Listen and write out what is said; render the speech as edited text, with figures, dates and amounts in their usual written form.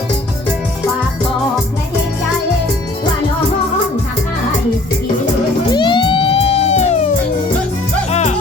ฝากบอกในใจ ว่าน้องฮักอ้ายอีหลี